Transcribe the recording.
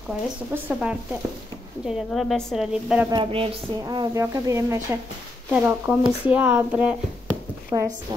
Adesso questa parte, cioè, dovrebbe essere libera per aprirsi. Allora dobbiamo capire invece però come si apre questa.